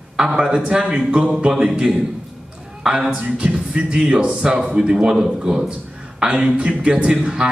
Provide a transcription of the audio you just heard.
And by the time you got born again, and you keep feeding yourself with the word of God, and you keep getting high.